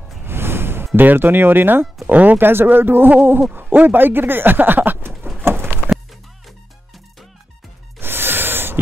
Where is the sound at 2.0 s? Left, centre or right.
Right.